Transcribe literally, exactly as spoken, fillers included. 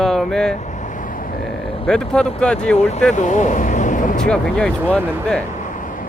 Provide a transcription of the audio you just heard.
다음에 매드파도까지 올 때도 경치가 굉장히 좋았는데.